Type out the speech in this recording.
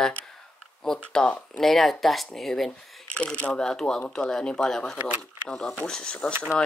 Mutta ne ei näy tästä niin hyvin. Ja sitten ne on vielä tuolla, mutta tuolla ei ole niin paljon, koska ne on tuolla pussissa tossa noin.